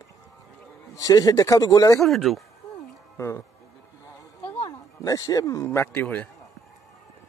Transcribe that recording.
ସେ ଦେଖାଉଛି, ଗୋଲା ଦେଖାଉଛି ସେଠି ଯୋଉ। ହଁ। ନାଇଁ, ସିଏ ମାଟି ଭଳିଆ।